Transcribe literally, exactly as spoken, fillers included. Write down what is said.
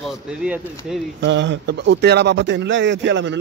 اتے وی ہے تے ایتھے وی۔ ہاں، اتے والا بابا تینوں لے، ایتھے والا مینوں۔